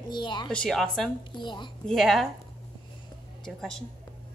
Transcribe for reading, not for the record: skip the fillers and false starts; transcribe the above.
Yeah. Was she awesome? Yeah. Yeah? Do you have a question?